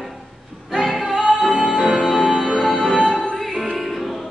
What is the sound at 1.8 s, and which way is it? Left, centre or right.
Music, centre.